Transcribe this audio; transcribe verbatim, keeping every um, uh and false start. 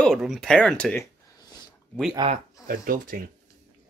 And parenting. We are adulting.